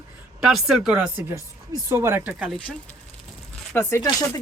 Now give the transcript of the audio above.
Tassel করা আছে viewers, খুবই সোবার একটা কালেকশন। প্লাস এটার সাথে।